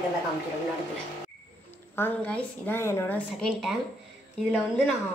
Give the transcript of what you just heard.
காமிக்கிறேன் இடத்துல. வாங்க கைஸ், இதான் என்னோடய செகண்ட் டேங்க். இதில் வந்து நான்